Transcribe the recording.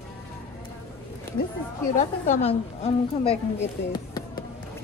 This is cute. I think I'm gonna come back and get this.